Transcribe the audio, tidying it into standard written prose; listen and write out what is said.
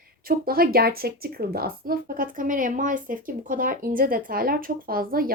Çok daha gerçekçi kıldı aslında. Fakat kameraya maalesef ki bu kadar ince detaylar çok fazla.